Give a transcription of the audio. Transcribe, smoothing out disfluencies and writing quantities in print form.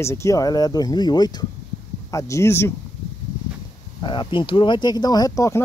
Esse aqui, ó, ela é 2008, a diesel. A pintura vai ter que dar um retoque na